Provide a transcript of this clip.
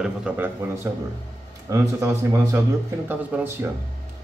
Eu vou trabalhar com balanceador. Antes eu estava sem balanceador porque não estava desbalanceando.